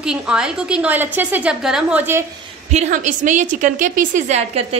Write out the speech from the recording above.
Cooking oil अच्छे से जब गर्म हो जाए फिर हम इसमें ये चिकन के पीसेस ऐड करते।